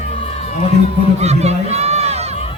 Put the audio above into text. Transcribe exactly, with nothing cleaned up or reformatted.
আমাদের উদ্বোধকের হৃদয়।